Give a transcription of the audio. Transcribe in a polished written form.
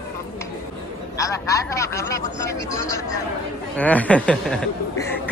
आता काय करा, घरला बदला की देवदर्शन.